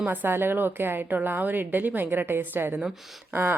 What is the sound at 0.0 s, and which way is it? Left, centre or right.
A woman's voice, right.